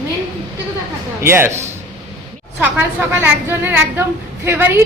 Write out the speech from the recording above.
Main কুকটাকে দেখাতে হবে। Yes. সকাল সকাল একজনের একদম ফেভারিট।